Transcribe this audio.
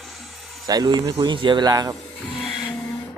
สายลุยไม่คุยให้เสียเวลาครับ